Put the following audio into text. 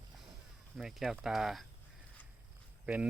แม่แก้วตา เป็น